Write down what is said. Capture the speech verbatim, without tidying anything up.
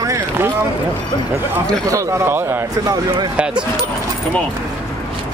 Call it? All right. Heads. Come on.